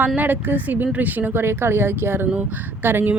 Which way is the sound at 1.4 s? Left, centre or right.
Right.